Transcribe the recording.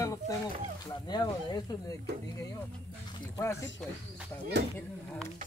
Lo tengo planeado de eso, de que dije yo. Si fue así, pues está bien.